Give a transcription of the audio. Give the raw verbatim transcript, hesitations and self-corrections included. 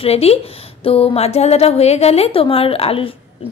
Ready. তো মাছ ঝালদাটা হয়ে গেলে তোমার আলু।